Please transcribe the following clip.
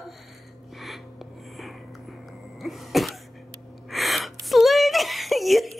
Slick.